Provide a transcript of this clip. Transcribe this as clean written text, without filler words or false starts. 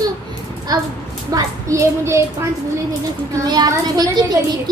अब बात ये मुझे 5 गोले देगा क्योंकि मैं हाथ में बेकी।